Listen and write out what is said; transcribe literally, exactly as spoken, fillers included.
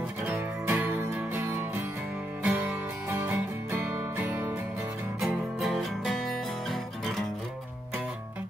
(no speech)